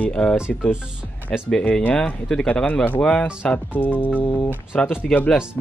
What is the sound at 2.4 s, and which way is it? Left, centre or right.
Speech, left.